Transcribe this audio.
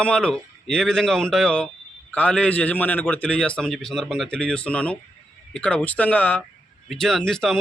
నియమాలు ఏ విధంగా ఉంటాయో కాలేజీ యజమాన్యాన్ని కూడా తెలియజేస్తామని చెప్పి సందర్భంగా తెలియజేస్తున్నాను. ఇక్కడ ఉచితంగా విద్యను అందిస్తాము.